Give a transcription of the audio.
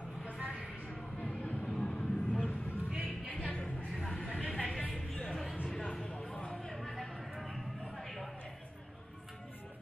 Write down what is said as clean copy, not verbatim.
我30就行了。原价是50的，咱这60的，优惠的话咱们优惠。